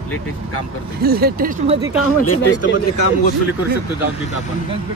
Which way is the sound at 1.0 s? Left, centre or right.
Right.